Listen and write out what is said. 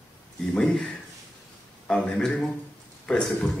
Ima ih, ali ne merimo, pa je sve pod